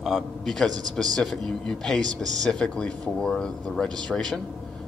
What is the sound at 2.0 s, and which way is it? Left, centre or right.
Speech, right.